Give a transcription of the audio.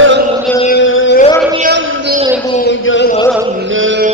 Yandı bu gönlüm.